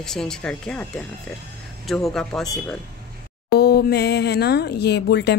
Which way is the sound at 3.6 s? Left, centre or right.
Left.